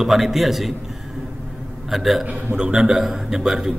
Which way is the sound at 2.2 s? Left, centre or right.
Centre.